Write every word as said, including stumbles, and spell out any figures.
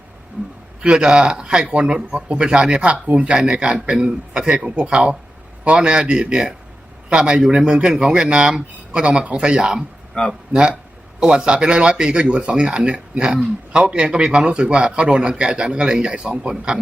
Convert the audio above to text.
อืม เพื่อจะให้คนกัมพูชาเนี่ยภาคภูมิใจในการเป็นประเทศของพวกเขา เพราะในอดีตเนี่ยถ้าไม่อยู่ในเมืองขึ้นของเวียดนามก็ต้องมาของสยาม ครับ นะประวัติศาสตร์เป็นร้อยร้อยๆปีก็อยู่กันสองอย่างเนี่ยนะฮะ อืม เขาเองก็มีความรู้สึกว่าเขาโดนรังแกจากนักเลงใหญ่สองคนข้าง